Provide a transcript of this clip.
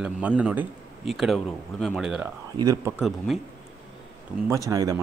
ಮಣ್ಣು ನೋಡಿ, ಈ ಕಡೆ ಅವರು ಉಳುಮೆ ಮಾಡಿದ್ದಾರೆ. ಇದ್ರ ಪಕ್ಕದ ಭೂಮಿ ತುಂಬ ಚೆನ್ನಾಗಿದೆ.